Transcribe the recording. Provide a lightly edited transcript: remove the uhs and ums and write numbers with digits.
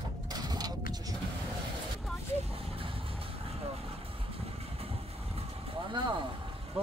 آنا.